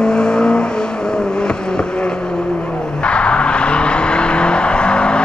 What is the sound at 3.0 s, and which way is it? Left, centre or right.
Vehicle, left.